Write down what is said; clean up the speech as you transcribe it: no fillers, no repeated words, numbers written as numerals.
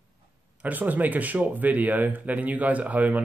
I just wanted to make a short video letting you guys at home